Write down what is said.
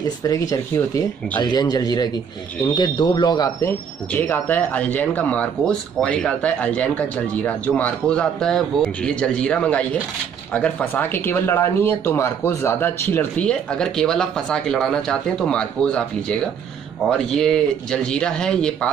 इस तरह की चरखी होती है अलजैन जलजीरा की। इनके दो ब्लॉक आते हैं, एक आता है अलजैन का मार्कोस और एक आता है अलजैन का जलजीरा। जो मार्कोस आता है वो ये जलजीरा मंगाई है। अगर फंसा के केवल लड़ानी है तो मार्कोस ज़्यादा अच्छी लड़ती है, अगर केवल आप फंसा के लड़ाना चाहते हैं तो मार्कोस आप लीजिएगा। और ये जलजीरा है, ये पास।